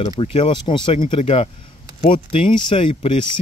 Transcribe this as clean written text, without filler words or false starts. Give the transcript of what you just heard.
Porque elas conseguem entregar potência e precisão.